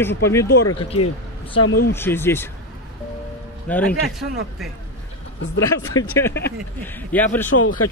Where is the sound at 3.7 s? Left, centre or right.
Centre.